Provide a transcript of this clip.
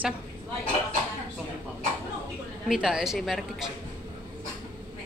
Mitä esimerkiksi?